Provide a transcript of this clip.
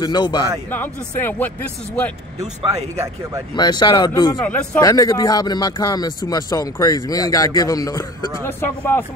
To nobody. No, I'm just saying what this is what. Deuce Fire, he got killed by DJ. Man, shout out Deuce. No. Let's talk. That nigga be hopping in my comments too much talking crazy. We ain't gotta give him no. Let's talk about some.